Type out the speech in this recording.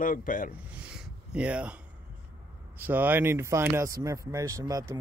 Lug pattern. Yeah. So I need to find out some information about them.